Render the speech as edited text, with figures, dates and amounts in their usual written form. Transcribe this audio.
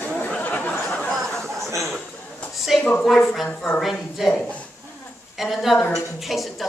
Save a boyfriend for a rainy day, and another in case it doesn't.